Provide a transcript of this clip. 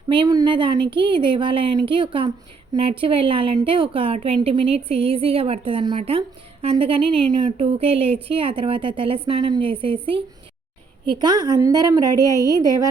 మేమున్న దానికి దేవాలయానికి ఒక నడిచి వెళ్ళాలంటే ఒక 20 మినిట్స్ ఈజీగా పడుతుంది అనమాట. అందుకని నేను 2కే లేచి ఆ తర్వాత తలస్నానం చేసేసి ఇక అందరం రెడీ అయ్యి.